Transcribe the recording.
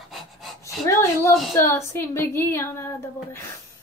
She really loved seeing Big E on Double Dare.